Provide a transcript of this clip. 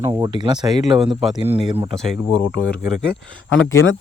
ஓட்டிக்கலாம். சைடில் வந்து பார்த்திங்கன்னா நீர்மட்டம் சைடு போர் ஓட்டுவதற்கு இருக்குது. ஆனால் கிணத்து.